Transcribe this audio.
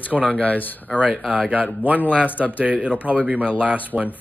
What's going on, guys? All right, I got one last update. It'll probably be my last one.